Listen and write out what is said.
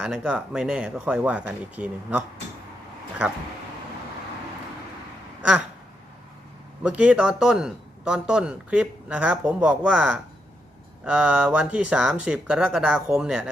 อันนั้นก็ไม่แน่ก็ค่อยว่ากันอีกทีหนึ่งเนาะ นะครับ อ่ะ เมื่อกี้ตอนต้นคลิปนะครับ ผมบอกว่า วันที่ 30 กรกฎาคมเนี่ยนะ